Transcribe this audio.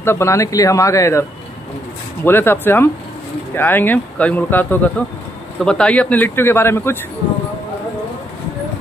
मतलब बनाने के लिए हम आ गए इधर। बोले थे आपसे हम कि आएंगे, कभी मुलाकात होगा तो बताइए अपने लिट्टी के बारे में कुछ।